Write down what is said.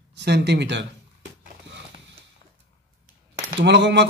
Centimetre. তোমালোকক মই।